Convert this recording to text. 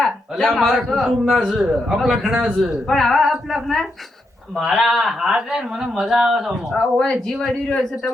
અલ્યા, મારા કુટુંબના છે, અપલખણા છે. પણ આવા અપલખના. મારા હાથ છે ને, મને મજા આવે છે આમાં. ઓય જીવ અડી રહ્યો છે.